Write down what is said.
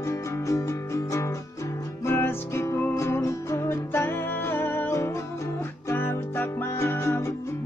Meskipun ku tahu kau tak mau.